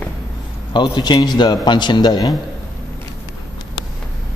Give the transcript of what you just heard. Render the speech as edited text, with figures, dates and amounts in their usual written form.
How to change the punch and die, eh?